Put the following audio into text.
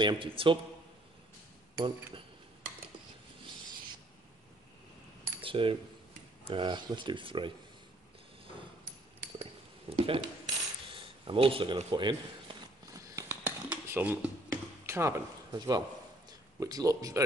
Empty tub. 1, 2, let's do 3. 3. Okay. I'm also going to put in some carbon as well, which looks very